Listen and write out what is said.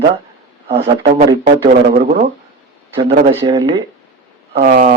September 27ರವರೆಗೂ ಚಂದ್ರದಶೆಯಲ್ಲಿ.